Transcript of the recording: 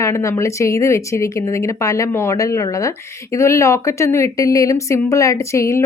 ആണ് നമ്മൾ ചെയ്ത് വെച്ചിരിക്കുന്നത്. ഇങ്ങനെ പല മോഡലിലുള്ളത്. ഇതുപോലെ ലോക്കറ്റൊന്നും ഇട്ടില്ലെങ്കിലും സിമ്പിളായിട്ട് ചെയിൻ.